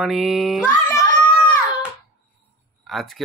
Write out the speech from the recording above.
Morning. আজকে।